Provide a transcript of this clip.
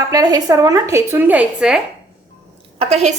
आपल्याला हे सर्व ना ठेचून घ्यायचंय. आता हे.